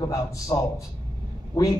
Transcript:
About salt. We